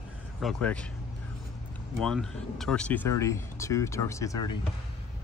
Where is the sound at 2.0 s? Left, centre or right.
Centre.